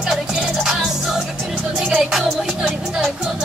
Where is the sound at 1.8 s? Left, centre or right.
Centre.